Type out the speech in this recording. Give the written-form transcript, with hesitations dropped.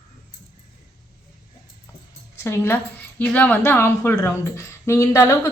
சரிங்களா? இதுதான் வந்து ஆம்ஹோல் ரவுண்டு. நீங்கள் இந்த அளவுக்கு